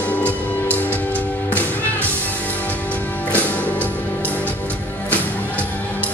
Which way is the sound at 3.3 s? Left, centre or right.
Left.